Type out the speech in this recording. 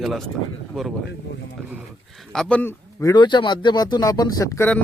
गेला असता. बरोबर आहे, अगदी बरोबर. आपण व्हिडिओच्या माध्यमातून आपण शेतकऱ्यांना.